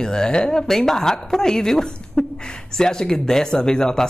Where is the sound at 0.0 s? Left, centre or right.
Centre.